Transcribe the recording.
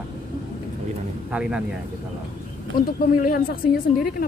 Salinannya gitu loh. Untuk pemilihan saksinya sendiri kenapa?